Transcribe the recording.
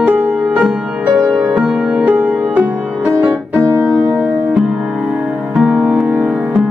(no speech)